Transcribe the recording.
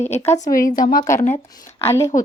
एकाच वेळी जमा करण्यात आले होते.